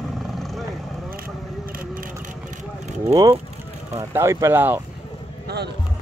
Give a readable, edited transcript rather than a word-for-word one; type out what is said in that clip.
Matado y pelado.